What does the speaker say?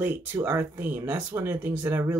To our theme. That's one of the things that I really